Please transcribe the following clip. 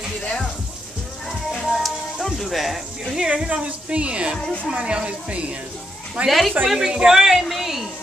Get out. Don't do that. Here go his pen. Put some money on his pen. Mike, Daddy, quit recording me.